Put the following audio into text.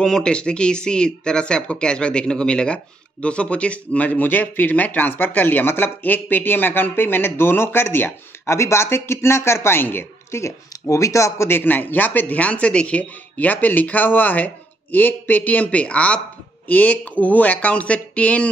Promo test, देखिए इसी तरह से आपको कैशबैक देखने को मिलेगा। 225 मुझे फिर मैं ट्रांसफ़र कर लिया, मतलब एक पेटीएम अकाउंट पे मैंने दोनों कर दिया। अभी बात है कितना कर पाएंगे, ठीक है, वो भी तो आपको देखना है। यहाँ पे ध्यान से देखिए, यहाँ पे लिखा हुआ है एक पेटीएम पे आप एक उहू अकाउंट से 10